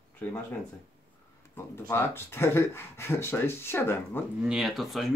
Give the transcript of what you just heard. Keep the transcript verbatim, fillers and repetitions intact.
Czyli masz więcej. No dwa, cztery, sześć, siedem. No. Nie, to coś.